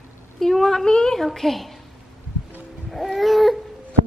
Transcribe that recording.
You want me? Okay.